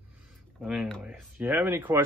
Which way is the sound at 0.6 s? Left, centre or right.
Centre.